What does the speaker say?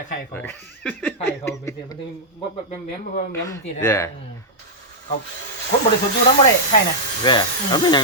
ไข่เขา ไข่เขาเป็นเสียมันถึงบ่แหมแหมแหมแหมทีนะ เขาคนบริสุทธิ์อยู่นำบ่ได้ไข่นะ แว่แล้วเป็นหยัง